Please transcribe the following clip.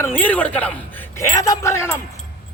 നീര് കൊടുക്കണം, ഖേദം പറയണം.